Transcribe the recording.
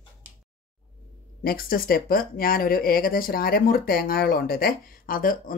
Next step, ഞാനൊരു ഏകദേശം ഒരു അരമുറി തേങ്ങയോളം ഉണ്ട് ഇതേ, അത്.